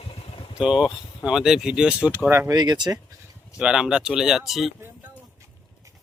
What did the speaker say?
তো আমাদের video shoot করা হয়ে গেছে, এবার আমরা চলে যাচ্ছি।